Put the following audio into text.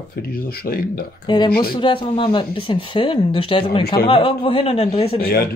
Für diese Schrägen da. Ja, dann musst du das mal ein bisschen filmen. Du stellst immer die Kamera irgendwo hin und dann drehst du dich. Naja,